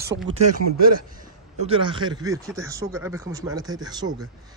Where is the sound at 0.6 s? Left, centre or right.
Right.